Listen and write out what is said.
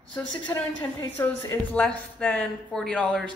So 610 pesos is less than $40.